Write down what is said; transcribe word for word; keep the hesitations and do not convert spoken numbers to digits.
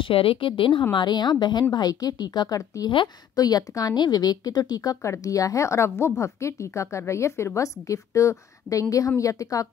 दशहरे के दिन हमारे यहाँ बहन भाई के टीका करती है, तो यतिका ने विवेक के तो टीका कर दिया है और अब वो भव के टीका कर रही है। फिर बस गिफ्ट देंगे हम यतिका।